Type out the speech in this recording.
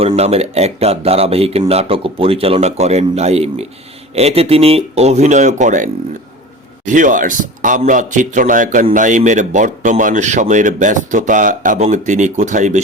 নামের একটা ধারাবাহিক নাটক পরিচালনা করেন নাইম। এতে তিনি অভিনয় করেন। ভিউয়ার্স, আমরা চিত্রনায়ক নাইমের বর্তমান সময়ের ব্যস্ততা এবং তিনি কোথায় বেশি